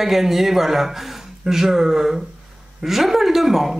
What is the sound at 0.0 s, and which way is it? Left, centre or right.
Speech, centre.